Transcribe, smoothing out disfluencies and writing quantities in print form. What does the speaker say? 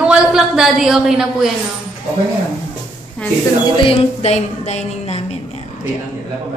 Wall clock, Daddy, okay na po yan, no? Okay na yan. Yan, dito yung dining namin. Yan.